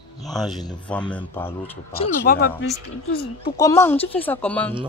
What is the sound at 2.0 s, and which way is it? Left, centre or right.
Speech, left.